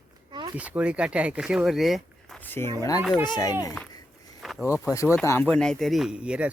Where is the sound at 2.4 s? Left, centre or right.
Left.